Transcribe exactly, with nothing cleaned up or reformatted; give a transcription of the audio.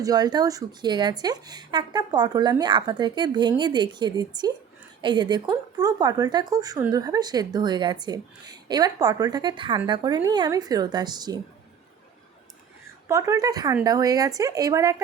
জলটাও শুকিয়ে গেছে। একটা পটল আমি আপনাদেরকে ভেঙে দেখিয়ে দিচ্ছি। এই যে দেখুন, পুরো পটলটা খুব সুন্দরভাবে সেদ্ধ হয়ে গেছে। এবার পটলটাকে ঠান্ডা করে নিয়ে আমি ফেরত আসছি। পটলটা ঠান্ডা হয়ে গেছে। এবার একটা